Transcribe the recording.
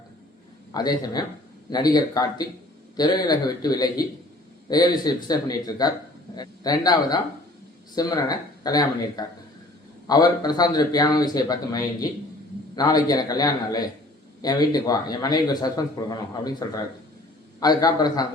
அதே சமயம் நடிகர் கார்த்திக் திரையுலகை விட்டு விலகி real estate business பண்ணிகிட்டு இருக்கார். ரெண்டாவதாக சிம்ரனை கல்யாணம் பண்ணியிருக்கார். அவர் பிரசாந்தோட பியானோ இசையை பார்த்து மயங்கி, நாளைக்கு எனக்கு கல்யாண நாள், என் வீட்டுக்கு வா, என் மனைவிக்கு ஒரு சஸ்பென்ஸ் கொடுக்கணும் அப்படின்னு சொல்கிறாரு. அதுக்காக பிரசாந்த்.